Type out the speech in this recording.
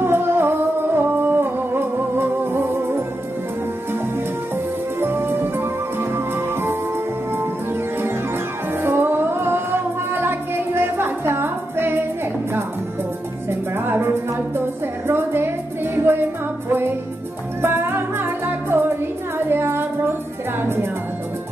Ojalá que llueva café en el campo, sembrar un alto cerro de trigo y mapuey, baja la colina de arroz graneado.